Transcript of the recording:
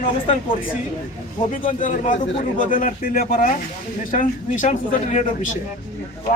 অবস্থান করছি হবিগঞ্জ জেলার মাধবপুর উপজেলার তেলিয়াপাড়া নিশান সোসাইটির হেড অফিসে। তো।